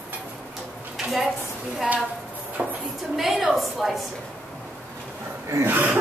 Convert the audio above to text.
Next, we have the tomato slicer.